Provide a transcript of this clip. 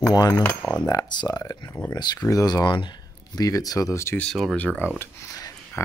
One on that side. We're going to screw those on, leave it so those two silvers are out.